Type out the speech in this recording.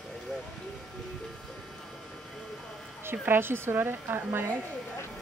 Și frați și surori mai ai?